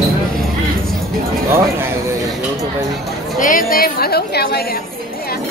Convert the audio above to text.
Có ngày thì vô tôi đi. Tiên mở xuống cho quay kìa.